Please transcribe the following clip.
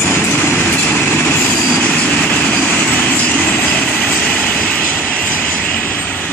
(no speech)